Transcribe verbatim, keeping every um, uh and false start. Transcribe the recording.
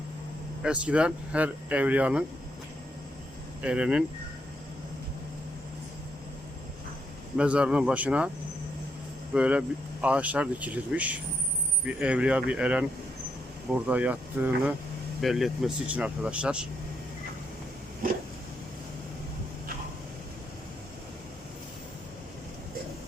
Eskiden her evliyanın, erenin mezarının başına böyle bir ağaçlar dikilirmiş. Bir evliya, bir eren burada yattığını belli etmesi için arkadaşlar.